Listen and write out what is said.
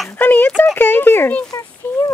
Honey, it's okay. Here.